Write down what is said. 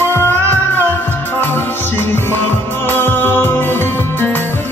温暖他心房。